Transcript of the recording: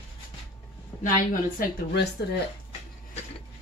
Now you're going to take the rest of that.